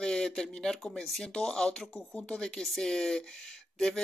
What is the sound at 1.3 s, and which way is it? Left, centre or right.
Speech, centre.